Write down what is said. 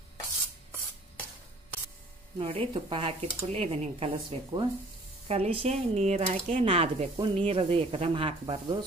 ನೋಡಿ, ತುಪ್ಪ ಹಾಕಿದ ಕೂಡಲೇ ಇದನ್ನು ಹಿಂಗೆ ಕಲಿಸ್ಬೇಕು. ಕಲಿಸಿ ನೀರು ಹಾಕಿ ನಾದಬೇಕು. ನೀರದು ಏಕದಮ್ ಹಾಕಬಾರ್ದು.